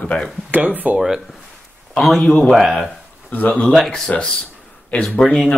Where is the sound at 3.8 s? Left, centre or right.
Centre.